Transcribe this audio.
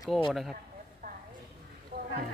โก้นะครับ